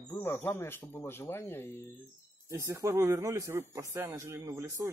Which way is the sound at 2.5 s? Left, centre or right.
Right.